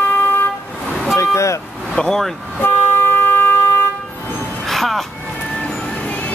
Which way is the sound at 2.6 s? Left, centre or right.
Left.